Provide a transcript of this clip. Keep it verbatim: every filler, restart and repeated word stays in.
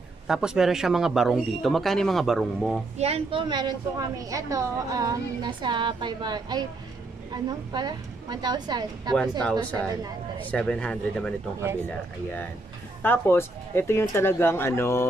Tapos meron siya mga barong dito. Magkano yung mga barong mo? Yan po, meron po kami. Ito, um, nasa five, ay, ano pala? one thousand. Tapos one thousand. seven hundred naman itong kabila. Ayan. Tapos, ito yung talagang ano,